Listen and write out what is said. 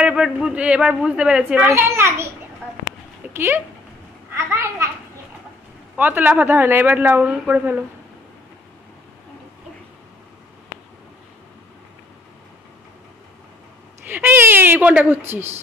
এবার বুঝতে পেরেছি। এবার কি অত লাফাতে হয় না, এবার লাউন করে ফেলো। এই এই কোনটা করছিস?